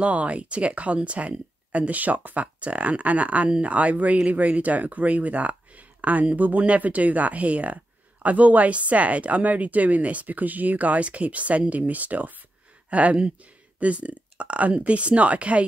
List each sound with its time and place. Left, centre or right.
0.0 s speech: right